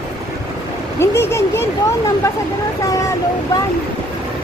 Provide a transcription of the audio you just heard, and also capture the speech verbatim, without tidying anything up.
Hindi dyan, dyan, doon. Ambassador sa looban.